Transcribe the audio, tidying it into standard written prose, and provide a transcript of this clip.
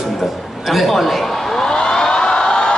等我嚟。